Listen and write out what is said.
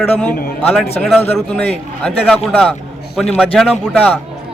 అలాంటి సంఘటనలు జరుగుతున్నాయి. అంతేకాకుండా కొన్ని మధ్యాహ్నం పూట.